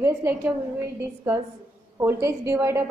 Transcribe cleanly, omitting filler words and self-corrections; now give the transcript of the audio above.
Today's lecture we will discuss voltage divider.